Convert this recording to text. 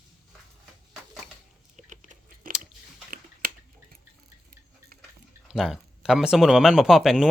น่ะ คันสมมุติว่ามันบ่พอแป้งนั